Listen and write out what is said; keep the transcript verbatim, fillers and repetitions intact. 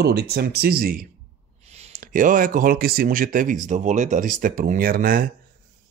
Vždyť jsem cizí. Jo, jako holky si můžete víc dovolit a když jste průměrné,